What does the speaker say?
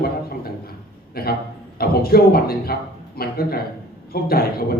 วัฒนธรรมต่างๆนะครับ แต่ผมเชื่อว่าวันหนึ่งครับ มันก็จะเข้าใจครับว่า